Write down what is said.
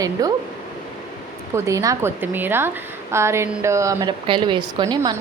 2 పుదీనా, కొత్తిమీర, 2 మిరపకాయలు వేసుకొని మనం.